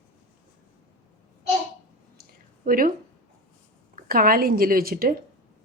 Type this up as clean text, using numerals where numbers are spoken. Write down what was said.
ഒരു 1/4 ഇഞ്ചിൽ വെച്ചിട്ട്.